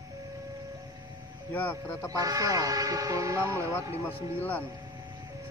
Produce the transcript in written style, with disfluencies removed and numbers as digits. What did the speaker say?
Ya, kereta parsel pukul 6.59.